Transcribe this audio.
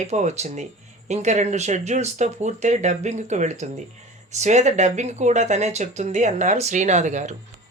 అయిపోవచ్చింది. ఇంకా 2 షెడ్యూల్స్తో పూర్తయి డబ్బింగ్కు వెళుతుంది. శ్వేత డబ్బింగ్ కూడా తనే చెప్తుంది అన్నారు శ్రీనాథ్ గారు.